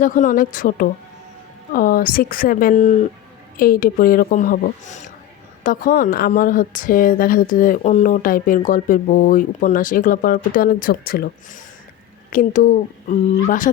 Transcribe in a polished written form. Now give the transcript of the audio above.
যখন অনেক ছোট, 6, 7, 8-এ পড়ি এরকম হব, তখন আমার হচ্ছে দেখা যেত যে অন্য টাইপের গল্পের বই, উপন্যাস এগুলো পড়ার প্রতি অনেক ঝোঁক ছিল। কিন্তু বাসা।